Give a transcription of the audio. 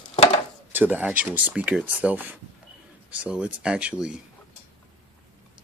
to the actual speaker itself. So it's actually